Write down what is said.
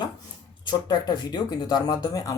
ছোট্ট একটা ভিডিও, কিন্তু তার মাধ্যমে।